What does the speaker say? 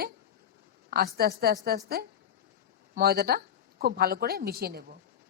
আস্তে আস্তে আস্তে আস্তে ময়দাটা খুব ভালো করে মিশিয়ে নেব।